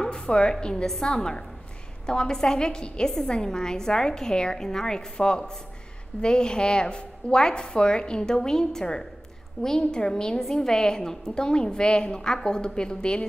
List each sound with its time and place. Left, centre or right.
0.0 s a woman's voice: left
0.8 s a woman's voice: centre